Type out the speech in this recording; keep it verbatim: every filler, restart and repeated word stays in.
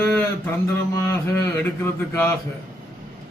தந்திரமாக எடுக்கிறதுக்காக.